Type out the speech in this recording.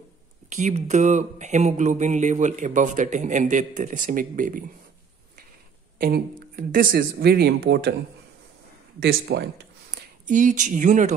keep the hemoglobin level above the 10 in that thalassemic baby. And this is very important, this point. Each unit